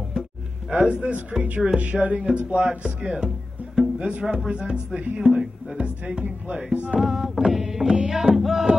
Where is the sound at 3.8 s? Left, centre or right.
Right.